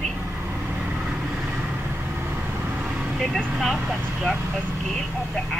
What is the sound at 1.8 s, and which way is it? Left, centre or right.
Vehicle, right.